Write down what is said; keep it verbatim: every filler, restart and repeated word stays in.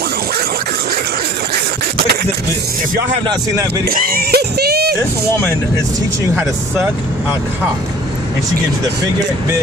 If y'all have not seen that video, this woman is teaching you how to suck a cock. And she gives you the figure bit.